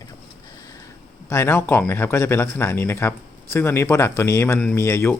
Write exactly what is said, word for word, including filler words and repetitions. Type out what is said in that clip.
ภายนอกกล่องนะครับก็จะเป็นลักษณะนี้นะครับ ซึ่งตอนนี้ product ตัวนี้มันมีอายุ